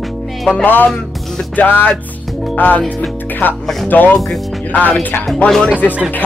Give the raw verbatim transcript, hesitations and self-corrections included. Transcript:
My mum, my dad, and my cat, my dog, and my non-existent cat.